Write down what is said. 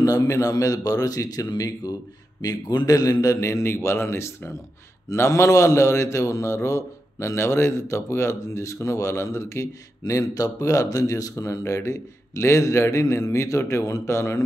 నమ్మి నా మీద భరోసా ఇచ్చిన మీకు మీ గుండె నిండా నేను నీకు బలాన్ని ఇస్తున్నాను. నమ్మని వాళ్ళు ఎవరైతే ఉన్నారో, నన్ను ఎవరైతే తప్పుగా అర్థం చేసుకున్నా వాళ్ళందరికీ నేను తప్పుగా అర్థం చేసుకున్నాను డాడీ, లేదు డాడీ నేను మీతోటే ఉంటాను అని.